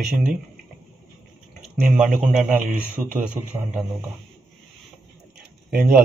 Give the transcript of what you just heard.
లేచింది. నేను పండుకుంటా అంటే చూస్తూ చూస్తూ అంటాను. ఇంకా ఏం చేయాలి?